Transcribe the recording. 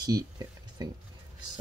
Heat, I think.